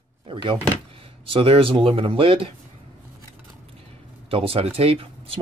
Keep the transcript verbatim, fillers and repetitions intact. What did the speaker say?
There we go. So there's an aluminum lid, double-sided tape.